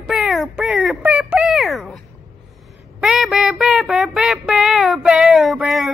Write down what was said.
Bear, bear, bear, bear. Bear, bear, bear, bear, bear, bear, bear, bear.